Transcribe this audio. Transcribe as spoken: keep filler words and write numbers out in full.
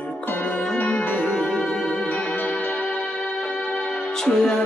걸었네. 죄악.